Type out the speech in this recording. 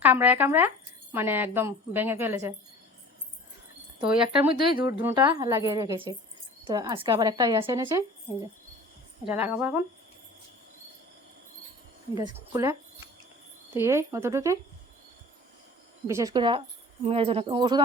কামড়ায় কামড়ায় মানে একদম ভেঙে ফেলেছে। তো একটার মধ্যেই দুটা লাগিয়ে রেখেছি। তো আজকে আবার একটা ইয়াস এনেছে, এই যে এটা লাগাবো এখন এটা খুলে। তো এই অতটুকুই, বিশেষ করে মেয়ের জন্য ওষুধ।